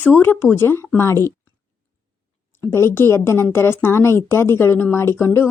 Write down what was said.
ಸೂರ್ಯ ಪೂಜೆ ಮಾಡಿ. ಬೆಳಿಗ್ಗೆ ಎದ್ದ ನಂತರ ಸ್ನಾನ ಇತ್ಯಾದಿಗಳನ್ನು ಮಾಡಿಕೊಂಡು.